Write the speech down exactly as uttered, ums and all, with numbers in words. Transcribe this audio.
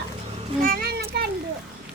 ഞാൻ എന്നെ കണ്ടു.